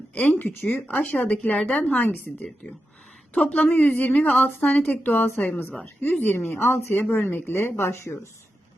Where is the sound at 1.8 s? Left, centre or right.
Left.